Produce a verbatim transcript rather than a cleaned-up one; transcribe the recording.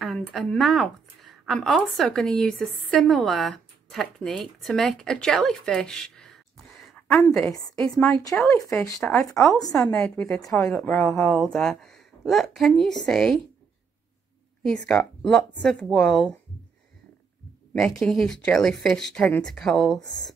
and a mouth. I'm also going to use a similar technique to make a jellyfish. And this is my jellyfish that I've also made with a toilet roll holder. Look, can you see? He's got lots of wool, making his jellyfish tentacles.